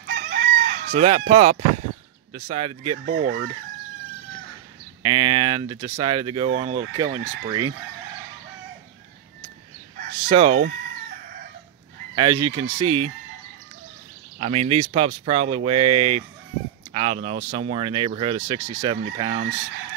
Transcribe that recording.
So that pup decided to get bored and decided to go on a little killing spree. So, as you can see, I mean, these pups probably weigh, I don't know, somewhere in the neighborhood of 60, 70 pounds.